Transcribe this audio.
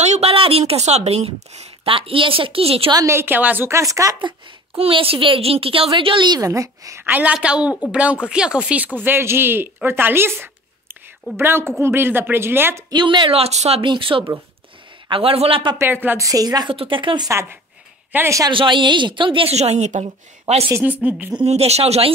E o bailarino, que é sobrinha, tá? E esse aqui, gente, eu amei, que é o azul cascata, com esse verdinho aqui, que é o verde oliva, né? Aí lá tá o branco aqui, ó, que eu fiz com o verde hortaliça. O branco com o brilho da Predileto e o merlote sobrinho que sobrou. Agora eu vou lá pra perto lá dos seis, lá que eu tô até cansada. Já deixaram o joinha aí, gente? Então deixa o joinha aí pra Lu. Olha, se vocês não deixar o joinha,